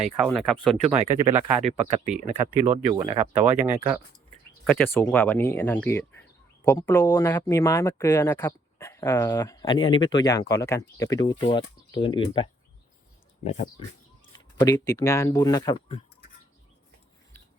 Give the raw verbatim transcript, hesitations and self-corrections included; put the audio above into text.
เข้านะครับ ส่วนชุดใหม่ก็จะเป็นราคาโดยปกตินะครับ ที่ลดอยู่นะครับ แต่ว่ายังไงก็ ก็จะสูงกว่าวันนี้นั่นพี่ ผมโปรนะครับ มีไม้มะเกลือนะครับเอ่ออันนี้อันนี้เป็นตัวอย่างก่อนแล้วกัน เดี๋ยวไปดูตัวตัวอื่นๆไป นะครับ พอดีติดงานบุญนะครับ